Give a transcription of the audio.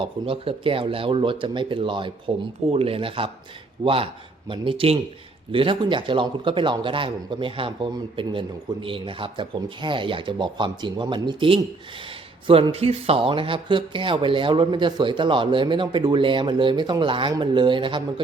คุณว่าเคลือบแก้วแล้วรถจะไม่เป็นรอย ผมพูดเลยนะครับ ว่ามันไม่จริง หรือถ้าคุณอยากจะลองคุณก็ไปลองก็ได้ ผมก็ไม่ห้ามเพราะมันเป็นเงินของคุณเองนะครับ แต่ผมแค่อยากจะบอกความจริงว่ามันไม่จริง ส่วนที่2นะครับเคลือบแก้วไปแล้วรถมันจะสวยตลอดเลย ไม่ต้องไปดูแลมันเลย ไม่ต้องล้างมันเลยนะครับ มันก็